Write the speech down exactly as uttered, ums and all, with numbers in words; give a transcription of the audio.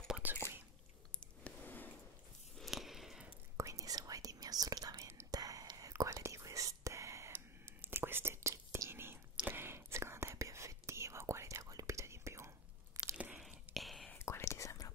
Appoggio qui. Quindi se vuoi dimmi assolutamente quale di queste, di questi oggettini secondo te è più effettivo, quale ti ha colpito di più e quale ti sembra.